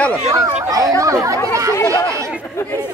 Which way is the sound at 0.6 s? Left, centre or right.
Right.